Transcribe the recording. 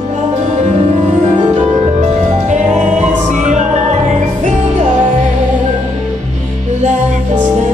Is your figure less than